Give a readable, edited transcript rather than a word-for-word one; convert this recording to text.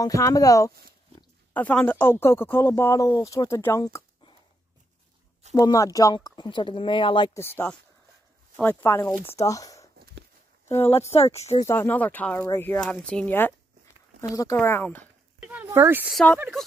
Long time ago, I found an old Coca-Cola bottle, all sorts of junk. Well, not junk, considered to me. I like this stuff. I like finding old stuff. Let's search. There's another tire right here I haven't seen yet. Let's look around. First up.